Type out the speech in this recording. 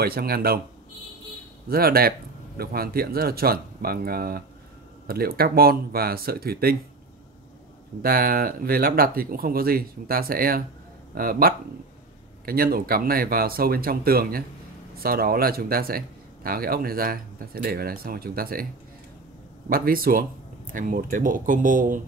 700.000 đồng. Rất là đẹp, được hoàn thiện rất là chuẩn bằng vật liệu carbon và sợi thủy tinh. Chúng ta về lắp đặt thì cũng không có gì, chúng ta sẽ bắt cái nhân ổ cắm này vào sâu bên trong tường nhé. Sau đó là chúng ta sẽ tháo cái ốc này ra, chúng ta sẽ để vào đây, xong rồi chúng ta sẽ bắt vít xuống thành một cái bộ combo.